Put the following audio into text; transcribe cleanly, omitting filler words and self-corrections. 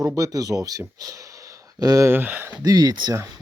Робити зовсім. Дивіться.